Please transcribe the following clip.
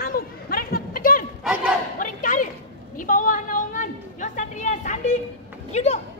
Ngamuk, mereka tetap tegar, berdikari di bawah naungan Yosatria Sandi Yudo.